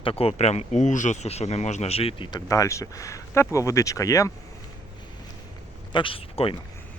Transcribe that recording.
Такого прям ужасу, що не можна жити і так далі. Тепла водичка є. Так що спокійно.